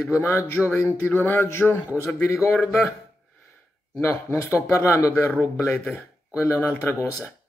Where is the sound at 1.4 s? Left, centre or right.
Left.